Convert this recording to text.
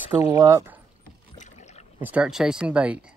School up and start chasing bait.